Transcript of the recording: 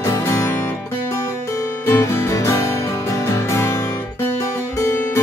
(no speech)